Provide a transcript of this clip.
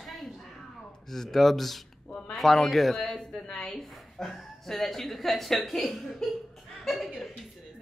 This is Dub's final gift. Was the knife so that you could cut your cake. Let me get a piece of this.